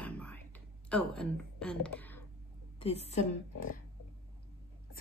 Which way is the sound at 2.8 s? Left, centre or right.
Centre.